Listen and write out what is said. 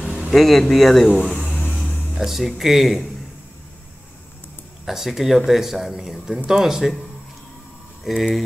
En el día de hoy. Así que ya ustedes saben, mi gente. Entonces,